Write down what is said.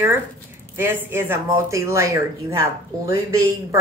This is a multi-layered. You have blue bead